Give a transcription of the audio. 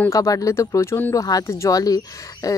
লঙ্কা বাটলে তো প্রচণ্ড হাত জ্বলে।